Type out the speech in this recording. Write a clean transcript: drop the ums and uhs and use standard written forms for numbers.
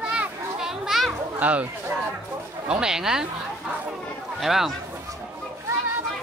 Ừ. Bóng đèn á. Đẹp không?